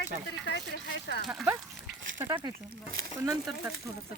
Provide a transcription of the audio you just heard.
तरी काहीतरी आहे का? हा, बस का टाकायचं, पण नंतर टाक थोडंसं.